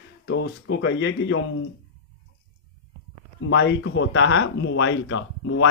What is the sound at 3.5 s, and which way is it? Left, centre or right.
Speech, left.